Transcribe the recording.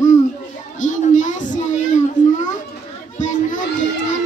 Indah sayapmu penuh dengan.